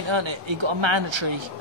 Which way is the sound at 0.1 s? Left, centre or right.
Right.